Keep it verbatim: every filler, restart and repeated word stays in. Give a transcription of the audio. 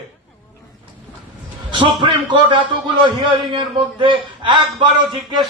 Supreme court এতগুলো hearing এর মধ্যে একবারও জিজ্ঞেস।